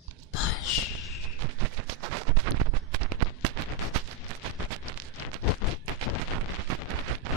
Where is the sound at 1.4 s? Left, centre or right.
Right.